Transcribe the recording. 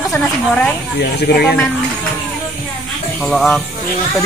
Pesan nasi goreng. Iya, nasi gorengnya. Kalau aku tadi.